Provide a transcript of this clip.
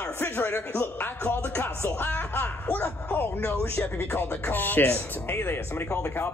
Refrigerator. Look, I called the cops, so ha ha. What? Oh no, Chef Pee Pee called the cops. Shit. Hey there, somebody called the cops.